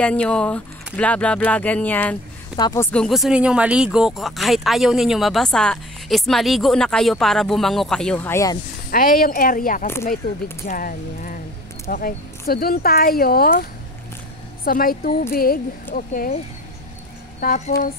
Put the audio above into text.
Nyo, blah blah blah, ganyan. Tapos kung gusto ninyong maligo, kahit ayaw ninyo mabasa, is maligo na kayo para bumango kayo. Ayan. Ay, yung area kasi may tubig dyan. Yan. Okay. So dun tayo sa may tubig. Okay. Tapos,